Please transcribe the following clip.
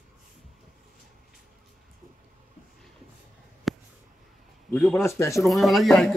Video बड़ा special होने वाला जी आज।